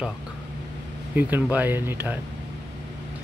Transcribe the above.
Stock. You can buy anytime.